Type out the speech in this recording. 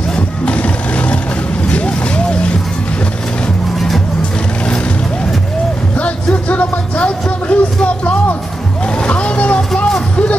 Vielleicht wird wieder mal Zeit für einen Riesenapplaus. Einen Applaus für die